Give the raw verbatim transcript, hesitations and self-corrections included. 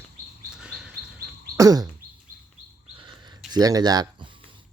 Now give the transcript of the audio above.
เสียงก็อยาก